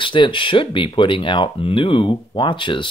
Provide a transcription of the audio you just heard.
Extant should be putting out new watches.